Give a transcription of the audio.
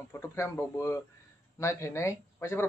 Photo frame rok bo nai phainai. Waisa borok.